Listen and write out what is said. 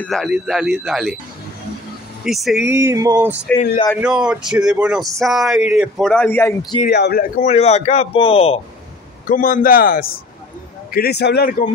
Dale, dale, dale. Y seguimos en la noche de Buenos Aires. Por alguien quiere hablar. ¿Cómo le va, capo? ¿Cómo andás? ¿Querés hablar conmigo?